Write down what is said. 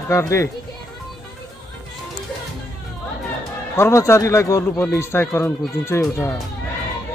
सरकारले कर्मचारीलाई गर्नुपर्ने स्थायीकरणको जुन चाहिँ एउटा।